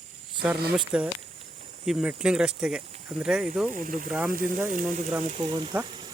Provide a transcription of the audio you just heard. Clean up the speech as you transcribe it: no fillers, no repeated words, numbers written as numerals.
Sir ನಮಸ್ತೆ. ಈ metalling ರಸ್ತೆಗೆ ಅಂದರೆ ಇದು ಒಂದು ಗ್ರಾಮದಿಂದ ಇನ್ನೊಂದು ಗ್ರಾಮಕ್ಕೆ ಹೋಗುವಂಥ.